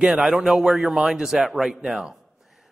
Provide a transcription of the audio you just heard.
Again, I don't know where your mind is at right now.